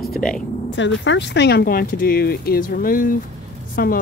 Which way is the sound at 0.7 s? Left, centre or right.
Left.